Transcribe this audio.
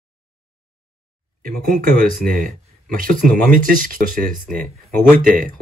今回はですね、一つの豆知識としてですね、覚えてほ